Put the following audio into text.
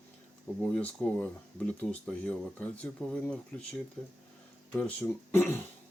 Обов'язково Bluetooth та геолокацію повинна включити. Першим.